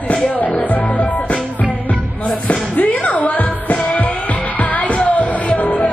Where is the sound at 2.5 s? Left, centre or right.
Left.